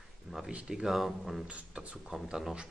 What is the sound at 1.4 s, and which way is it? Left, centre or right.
Speech, right.